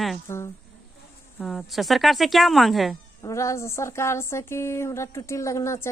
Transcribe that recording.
हाँ। अच्छा, सरकार से क्या मांग है? हमरा सरकार से कि हमरा टूटी लगना चाहिए।